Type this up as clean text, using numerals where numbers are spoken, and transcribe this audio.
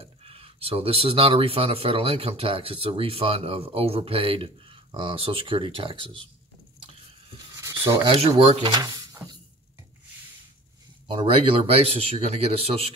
So this is not a refund of federal income tax. It's a refund of overpaid Social Security taxes. So as you're working on a regular basis, you're going to get a Social